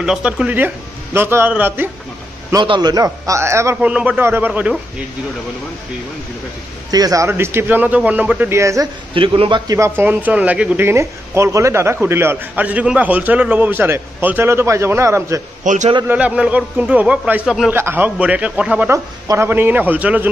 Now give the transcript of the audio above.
10টাত খুলি দিয়ে, 10টাত আৰু ৰাতি 9টালৈ ন? এবাৰ ফোন নম্বৰটো আৰু এবাৰ কৈ দিব। 8011310565। ঠিক আছে, আৰু ডিছক্ৰিপশ্যনতো ফোন নম্বৰটো দিয়া আছে। যদি কোনোবা কিবা ফোন চোন লাগে, গোটেইখিনি কল কৰিলে দাদাক সুধিলে হ'ল। আৰু যদি কোনোবা হ'লচেলত ল'ব বিচাৰে, হ'লচেলতো পাই যাব ন আৰামছে। হ'লচেলত ল'লে আপোনালোকৰ কোনটো হ'ব প্ৰাইচটো, আপোনালোকে আহক, বঢ়িয়াকৈ কথা পাতক, কথা পাতি কিনে হ'লচেলত।